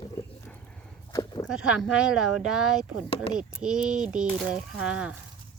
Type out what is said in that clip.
ก็ทำให้เราได้ผลผลิตที่ดีเลยค่ะ